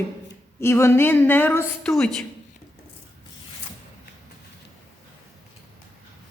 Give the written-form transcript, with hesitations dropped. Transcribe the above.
І вони не ростуть.